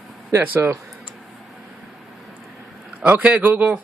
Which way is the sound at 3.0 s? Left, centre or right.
Right.